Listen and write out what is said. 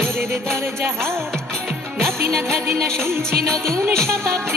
দরজা হাট, নাতিনা ধাদিনা শুনছি নতুন শতাব্দী।